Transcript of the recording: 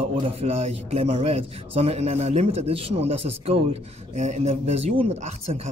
Oder vielleicht Glamour Red, sondern in einer Limited Edition und das ist Gold, in der Version mit 18